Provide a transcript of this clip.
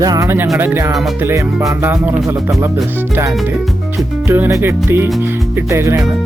ഇതാണ് ഞങ്ങളുടെ ഗ്രാമത്തിലെ എമ്പാണ്ട എന്ന് പറയുന്ന സ്ഥലത്തുള്ള ബസ് സ്റ്റാൻഡ്. ചുറ്റും ഇങ്ങനെ കെട്ടി ഇട്ടേക്കണേണ്.